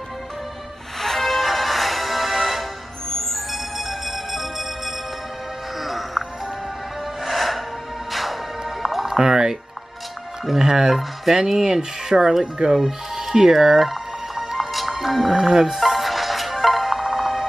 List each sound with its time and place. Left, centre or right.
0.9 s music: centre
3.1 s music: centre
7.2 s music: centre
9.0 s music: centre
9.3 s a sound: right
10.4 s music: centre
11.3 s speech: centre
12.7 s music: centre